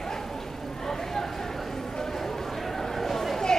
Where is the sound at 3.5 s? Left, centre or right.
Left.